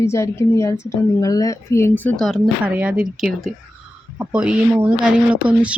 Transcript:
വിചാരിക്കുമെന്ന് വിചാരിച്ചിട്ട് നിങ്ങളുടെ ഫീലിങ്സ് തുറന്ന് പറയാതിരിക്കരുത്. അപ്പോൾ ഈ മൂന്ന് കാര്യങ്ങളൊക്കെ ഒന്ന്.